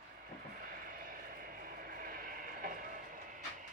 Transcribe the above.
(no speech)